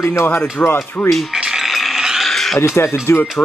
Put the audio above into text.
Already know how to draw 3. I just have to do it correctly.